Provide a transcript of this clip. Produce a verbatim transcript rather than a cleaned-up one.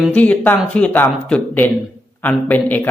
ที่ตั้งชื่อตามจุดเด่นอันเป็นเอก